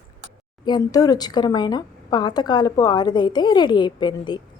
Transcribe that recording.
ఎంతో రుచికరమైన పాతకాలపు ఆరుదైతే రెడీ అయిపోయింది.